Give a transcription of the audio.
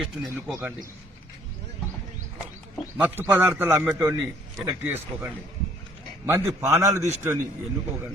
ఎన్నుకోకండి. మత్తు పదార్థాలు అమ్మేటోని ఎలక్ట్ చేసుకోకండి. మంది పానాలు తీసేటోని ఎన్నుకోకండి.